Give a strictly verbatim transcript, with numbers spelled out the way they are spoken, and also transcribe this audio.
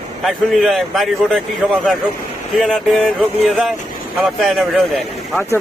তাই শুনি যায় বাড়ি গোটা কি সমস্যা, সব ঠিকানা টিকানা সব নিয়ে যায়, আমার চায় না, পয়সাও দেয় না। আচ্ছা।